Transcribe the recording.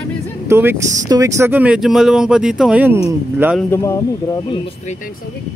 2 weeks ago, medyo maluwang pa dito. Ngayon, lalong dumami. Grabe. Almost 3 times a week.